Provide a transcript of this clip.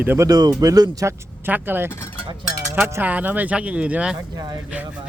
เดี๋ยวมาดูวัยรุ่นชักอะไร ชักชา ชักชานะไม่ชักอย่างอื่นใช่ไหม ชักชาอย่างเดียวครับ